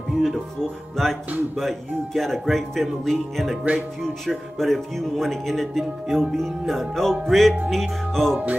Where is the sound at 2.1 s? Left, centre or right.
Centre.